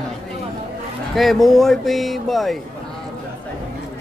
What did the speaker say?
គេ1 2 3។